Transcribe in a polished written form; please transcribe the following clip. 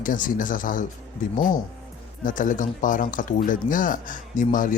Dyan sinasabi mo na talagang parang katulad nga ni Maria.